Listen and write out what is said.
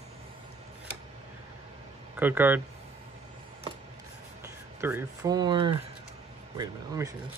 Code card. 3, 4. Wait a minute, let me see this.